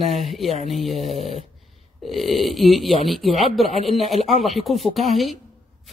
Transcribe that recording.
يعني يعبر عن أنه الآن راح يكون فكاهي.